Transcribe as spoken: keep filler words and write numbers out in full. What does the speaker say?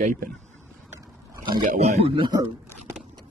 Gaping. Trying to get away. Oh no.